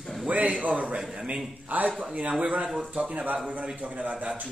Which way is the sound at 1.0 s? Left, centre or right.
Right.